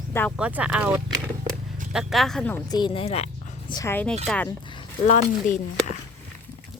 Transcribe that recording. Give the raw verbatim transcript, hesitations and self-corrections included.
ดาวก็จะเอา ตะกร้าขนมจีนนี่แหละ ใช้ในการล่อนดินค่ะ